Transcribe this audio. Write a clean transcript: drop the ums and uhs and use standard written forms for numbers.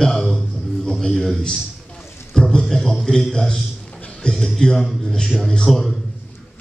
Como mi compañero dice, propuestas concretas de gestión de una ciudad mejor.